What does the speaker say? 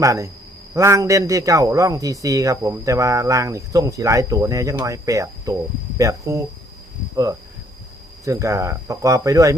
บาดนี้ล่างเด่นที่9ร่องที่4ครับผมแต่ว่าล่างนี่ส่งสีหลายตัวแน่จักหน่อย8ตัว8คู่ ซึ่งก็ประกอบไปด้วย